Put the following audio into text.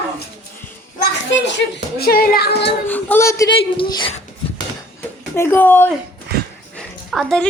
Bak seni şöyle alalım. Allah direkt. Ve gol. Adali.